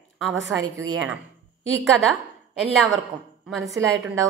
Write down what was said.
അവസാനിക്കുകയാണ്. ഈ കഥ എല്ലാവർക്കും മനസ്സിലായിട്ടുണ്ടാവും.